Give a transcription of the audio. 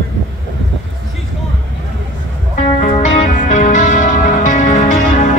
(no speech)